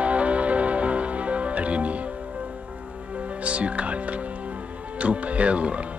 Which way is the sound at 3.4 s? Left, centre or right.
Right.